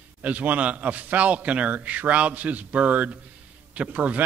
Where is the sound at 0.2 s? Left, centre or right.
Right.